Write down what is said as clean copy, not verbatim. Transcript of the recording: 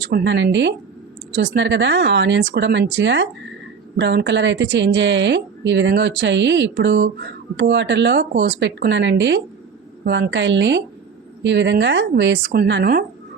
వేయించుకుంటున్నానండి. చూస్తున్నారు కదా, ఆనియన్స్ కూడా మంచిగా బ్రౌన్ కలర్ అయితే చేంజ్ అయ్యాయి, ఈ విధంగా వచ్చాయి. ఇప్పుడు ఉప్పు వాటర్లో కోసి పెట్టుకున్నానండి వంకాయల్ని. ఈ విధంగా వేసుకుంటున్నాను.